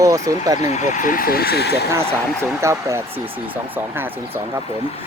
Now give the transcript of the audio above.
0816004753 0984422502 ครับผม